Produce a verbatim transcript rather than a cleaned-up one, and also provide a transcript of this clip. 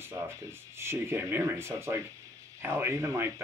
Stuff because she came near me. So it's like, hell, even like.